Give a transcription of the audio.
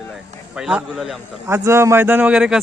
आहे. पहिलाच गुलाल आहे आमचा. आज मैदान वगैरे कसं?